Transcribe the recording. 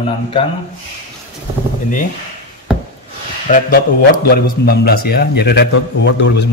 Memenangkan ini Red Dot Award 2019 ya. Jadi Red Dot Award 2019.